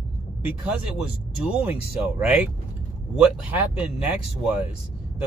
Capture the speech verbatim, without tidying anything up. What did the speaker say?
Because it was doing so, right? What happened next was the